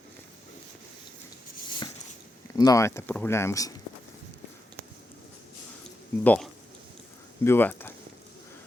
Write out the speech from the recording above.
Давайте прогуляємось до бювета.